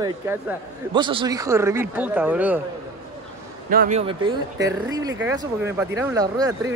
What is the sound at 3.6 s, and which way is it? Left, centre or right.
Speech, right.